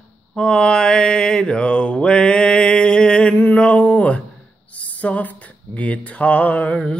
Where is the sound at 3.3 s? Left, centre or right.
Left.